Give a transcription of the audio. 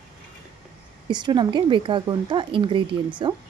ಇಷ್ಟು ನಮಗೆ ಬೇಕಾಗುವಂಥ ಇಂಗ್ರೀಡಿಯೆಂಟ್ಸು.